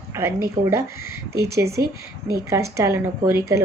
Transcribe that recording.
అవన్నీ కూడా తీర్చేసి నీ కష్టాలను, కోరికలు.